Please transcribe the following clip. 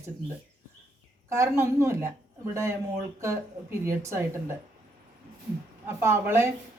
വെച്ചിട്ടുണ്ട്. കാരണം ഒന്നുമില്ല, ഇവിടെ മോൾക്ക് പീരിയഡ്സ് ആയിട്ടുണ്ട്. അപ്പോൾ അവളെ